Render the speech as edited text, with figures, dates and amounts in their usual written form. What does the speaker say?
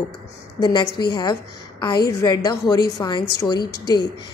The next we have, I read a horrifying story today.